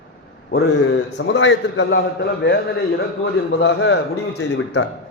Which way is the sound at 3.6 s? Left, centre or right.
Left.